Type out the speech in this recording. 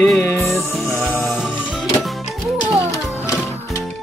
Nah.